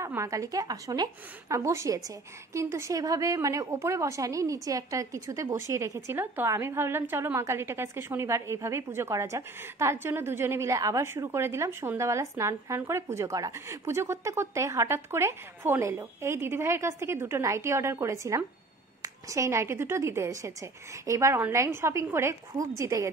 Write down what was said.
মা কালীকে আসনে বসিয়েছে, কিন্তু সেভাবে মানে ওপরে বসায়নি, নিচে একটা কিছুতে বসিয়ে রেখেছিল। তো আমি ভাবলাম চলো মা কালীটাকে আজকে শনিবার এইভাবেই পুজো করা যাক। তার জন্য দুজনে মিলে আবার শুরু করে দিলাম সন্ধ্যাবেলা স্নান টান করে পুজো করা। পুজো করতে করতে হঠাৎ করে ফোন এলো, এই দিদিভাইয়ের কাছ থেকে দুটো নাইটি অর্ডার করেছিলাম, সেই নাইটি দুটো দিতে এসেছে। এবার অনলাইন শপিং করে খুব জিতে গেছে।